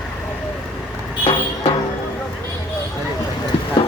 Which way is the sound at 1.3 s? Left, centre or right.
Left.